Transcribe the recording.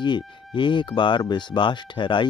एक बार विश्वास ठहराइए।